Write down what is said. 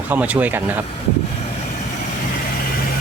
เข้ามาช่วยกันนะครับ